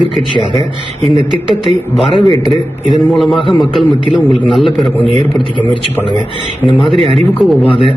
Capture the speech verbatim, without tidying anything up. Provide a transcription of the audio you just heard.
எதிர்க்கட்சியாக இந்த திட்டத்தை வரவேற்று இதன் மூலமாக மக்கள் மத்தியில் உங்களுக்கு நல்ல பேரை கொஞ்சம் ஏற்படுத்திக்க முயற்சி பண்ணுங்க. இந்த மாதிரி அறிவுக்கு ஒவ்வாத.